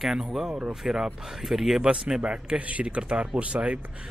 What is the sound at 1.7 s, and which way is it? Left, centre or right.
Speech, centre.